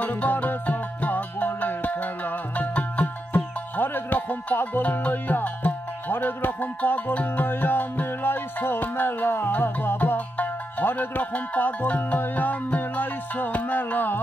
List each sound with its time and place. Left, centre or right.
0.0 s music: left